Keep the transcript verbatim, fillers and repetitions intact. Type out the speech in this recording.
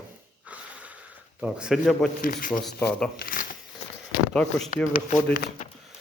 Так, це для батьківського стада. Також є, виходить.